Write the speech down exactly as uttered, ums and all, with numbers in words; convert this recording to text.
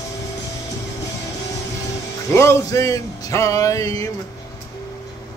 Closing time.